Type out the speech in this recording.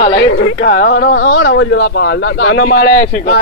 Palla, che giocare? No, no, ora voglio la palla. Dai. Nano malefico.